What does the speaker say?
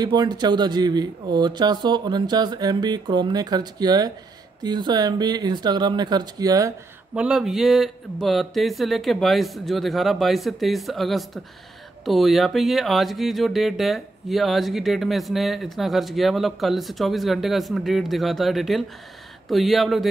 3.14 GB और 449 MB Chrome ने खर्च किया है, 300 MB Instagram ने खर्च किया है। मतलब ये 23 से लेके 22 जो दिखा रहा, 22 से 23 अगस्त, तो यहाँ पे ये आज की जो डेट है, ये आज की डेट में इसने इतना खर्च किया है। मतलब कल से 24 घंटे का इसमें डेट दिखाता है डिटेल। तो ये आप लोग।